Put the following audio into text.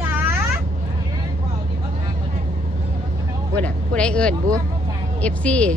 พู้นน่ะ ผู้ใดเอิ้นบุ เอฟซี